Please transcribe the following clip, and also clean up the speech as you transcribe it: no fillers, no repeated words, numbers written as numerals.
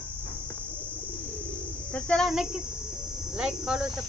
तर चला, नक्कीच लाईक, फॉलो.